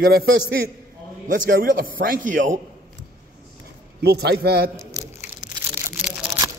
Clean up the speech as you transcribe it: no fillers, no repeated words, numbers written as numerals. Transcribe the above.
We got our first hit. Let's go. We got the Frankie ult. We'll take that.